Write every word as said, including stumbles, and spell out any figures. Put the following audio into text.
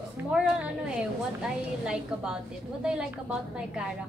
More on ano eh, what I like about it. What I like about my character.